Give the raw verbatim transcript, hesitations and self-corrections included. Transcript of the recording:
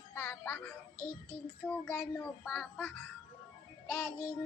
Papa. Eating sugar, no, Papa. Telling.